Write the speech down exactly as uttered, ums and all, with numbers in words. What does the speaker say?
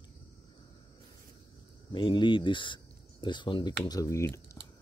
Mainly this, this one becomes a weed.